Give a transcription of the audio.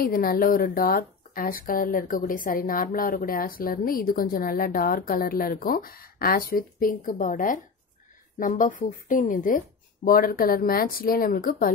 இது நல்ல ஒரு டார்க் ஆஷ் கலர்ல இருக்கக்கூடிய சாரி. நார்மலாக வரக்கூடிய ஆஷ்ல இருந்து இது கொஞ்சம் நல்லா டார்க் கலர்ல இருக்கும். Ash with pink border. Number 15 இது. பார்டர் கலர் மேட்ச்லேயே நம்மளுக்கு.